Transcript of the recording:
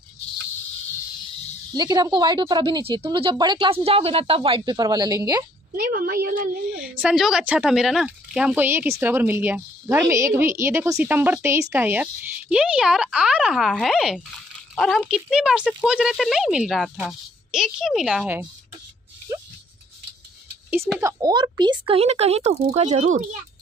लेकिन हमको white paper अभी नहीं चाहिए, तुम लोग जब बड़े क्लास में जाओगे ना तब व्हाइट पेपर वाला लेंगे। नहीं मम्मा, ये वाला ले लो। संजोग अच्छा था मेरा ना कि हमको एक स्क्रबर मिल गया घर में, एक भी। ये देखो सितंबर 23 का है यार, ये यार आ रहा है और हम कितनी बार से खोज रहे थे, नहीं मिल रहा था, एक ही मिला है। इसमें का और पीस कहीं ना कहीं तो होगा जरूर।